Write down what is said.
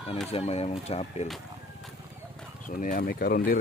Kani siya may among chapel. So niya may karon diri.